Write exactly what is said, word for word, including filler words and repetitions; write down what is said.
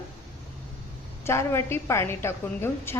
चार वाटी पाणी टाकून घेऊन छान.